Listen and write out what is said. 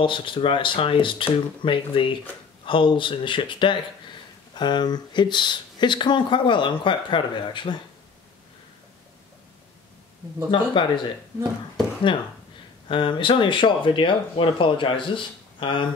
Also to the right size to make the holes in the ship's deck. It's come on quite well. I'm quite proud of it actually. Not bad, is it? No. No. It's only a short video, one apologises.